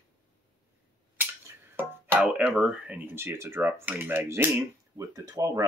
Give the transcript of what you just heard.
However, and you can see it's a drop-free magazine, with the 12-round